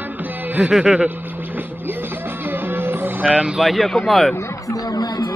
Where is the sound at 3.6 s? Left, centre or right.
Centre.